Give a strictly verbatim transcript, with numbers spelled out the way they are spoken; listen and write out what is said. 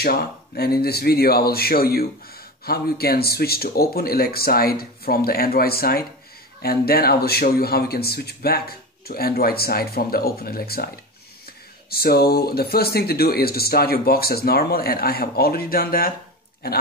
Shah, and in this video I will show you how you can switch to OpenELEC side from the Android side, and then I will show you how you can switch back to Android side from the OpenELEC side. So the first thing to do is to start your box as normal, and I have already done that. And